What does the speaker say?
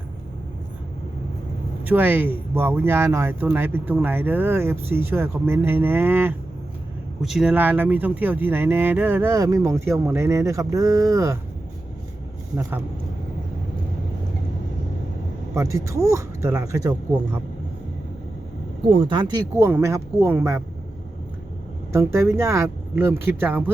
ช่วยบอกวิญญาหน่อยตรงไหนเป็นตรงไหนเด้อ FC ช่วยคอมเมนต์ให้แน่ กุชินารายณ์แล้วมีท่องเที่ยวที่ไหนแน่เด้อเด้อมีหม่องเที่ยวหม่องไหนแน่เด้อครับเด้อ นะครับ ปฏิโทตลาดเขาเจ้ากวงครับ กวงสถานที่กวงไหมครับกวงแบบ ตั้งแต่วิญญาเริ่มคลิปจากอำเภอ